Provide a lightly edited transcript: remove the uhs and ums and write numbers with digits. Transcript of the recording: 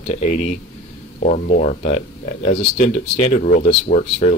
to 80 or more, but as a standard rule, this works fairly